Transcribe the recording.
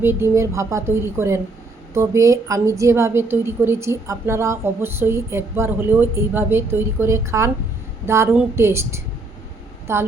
ডিমের ভাপা তৈরি করেন, তবে আমি যেভাবে তৈরি করেছি আপনারা অবশ্যই একবার হলেও এইভাবে তৈরি করে খান, দারুণ টেস্ট। তাহলে।